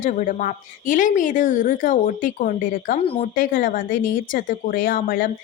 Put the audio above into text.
விடுமா. இலை மீது இறுக ஒட்டி கொண்டிருக்கும் முட்டைகளை வந்து நீர்ச்சத்து குறையாமலும்.